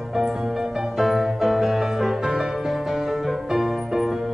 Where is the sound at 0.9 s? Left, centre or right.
Centre.